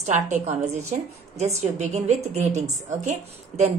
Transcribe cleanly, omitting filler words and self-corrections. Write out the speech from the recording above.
Start a conversation, just you begin with greetings. Okay, then.